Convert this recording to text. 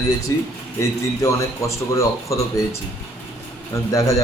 দিয়েছি। এই তিনটে অনেক কষ্ট করে অক্ষত পেয়েছি। দেখা যাক।